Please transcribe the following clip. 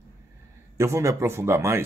Eu vou me aprofundar mais.